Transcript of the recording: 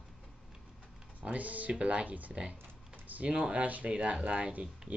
Oh, this is super laggy today. So you're not actually that laggy.